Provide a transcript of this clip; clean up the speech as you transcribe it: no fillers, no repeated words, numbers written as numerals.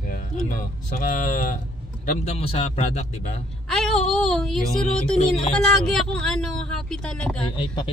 Kaya ano, saka ramdam mo sa product, di ba? Ay, oo. Yung serotonin. Palagi akong ano, happy talaga. Ay.